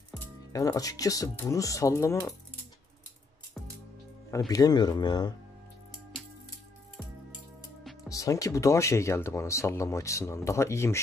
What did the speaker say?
Yani açıkçası bunu sallama, yani bilemiyorum ya. Sanki bu daha şey geldi bana sallama açısından. Daha iyiymiş.